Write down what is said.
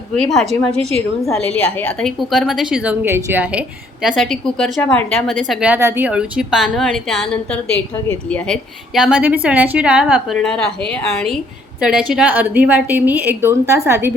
सगळी भाजी माझी चिरून झालेली आहे. आता ही कुकरमध्ये शिजवून घ्यायची आहे. त्यासाठी कुकरच्या भांड्यामध्ये सगळ्यात आधी अळूची पानं आणि त्यानंतर देठं घेतली आहेत. यामध्ये मी चण्याची डाळ वापरणार आहे आणि चण्याची डाळ अर्धी वाटी मी 1-2 तास आधी.